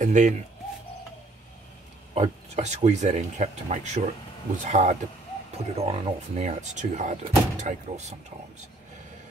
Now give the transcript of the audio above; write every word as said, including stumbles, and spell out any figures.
And then I, I squeeze that end cap to make sure it was hard to put it on and off. Now it's too hard to take it off sometimes.